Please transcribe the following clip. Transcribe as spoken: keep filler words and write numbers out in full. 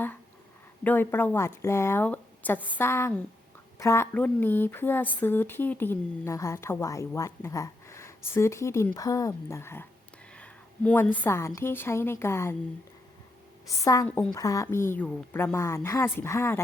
โดยประวัติแล้วจัดสร้างพระรุ่นนี้เพื่อซื้อที่ดินนะคะ ถวายวัดนะคะ ซื้อที่ดินเพิ่มนะคะ มวลสารที่ใช้ในการสร้างองค์พระมีอยู่ประมาณ ห้าสิบห้า